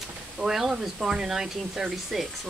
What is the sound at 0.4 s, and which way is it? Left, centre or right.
Speech, centre.